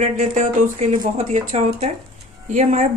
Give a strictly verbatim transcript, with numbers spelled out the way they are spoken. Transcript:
Bread लेते हो तो उसके लिए बहुत ही अच्छा होता है। ये हमारा।